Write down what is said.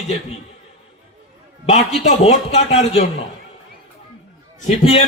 BJP, বাকি তো vote কাটার জন্য। সিপিএম।